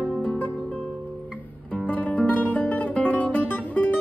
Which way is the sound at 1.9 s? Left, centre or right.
Left.